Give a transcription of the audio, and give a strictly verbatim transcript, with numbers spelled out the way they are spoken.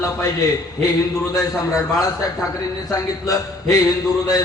पाहिजे. हे हिंदू हृदय सम्राट बाळासाहेब ठाकरेंनी सांगितलं. हे हिंदू हृदय.